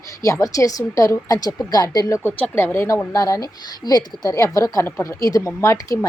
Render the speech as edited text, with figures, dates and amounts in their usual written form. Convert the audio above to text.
ఎవరు చేస్తుంటారు అని చెప్పి గార్డెన్లోకి వచ్చి అక్కడ ఎవరైనా ఉన్నారా అని వెతుకుతారు. ఎవరు కనపడరు. ఇది ముమ్మాటికి.